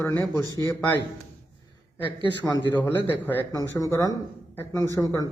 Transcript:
বসিয়ে পাই 1 কে সমান 0 হলে, দেখো 1 নং সমীকরণ, 1 নং সমীকরণটা।